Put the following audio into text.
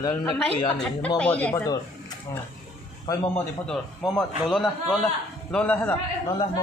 Lalmekpuia ni hi momo ti phawt tur. Khawi momo ti phawt tur. Momo lo lawn la, lawn la, lawn la hetah, lawn la.